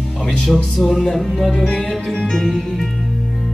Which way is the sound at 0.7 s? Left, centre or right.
Centre.